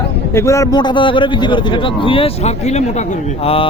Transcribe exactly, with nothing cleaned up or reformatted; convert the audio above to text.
এগুলো আর মোটা তাজা করে বিক্রি করে দিবে। সেটা ধুয়ে সার খেলে মোটা করবে।